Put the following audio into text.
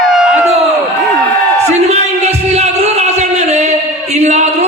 ಅದು ಸಿನಿಮಾ ಇಂಡಸ್ಟ್ರಿಲಾದ್ರೂ ರಾಜಣ್ಣನೇ, ಇಲ್ಲಾದ್ರೂ.